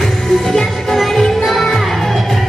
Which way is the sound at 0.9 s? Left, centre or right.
Centre.